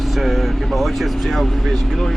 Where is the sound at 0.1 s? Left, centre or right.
Centre.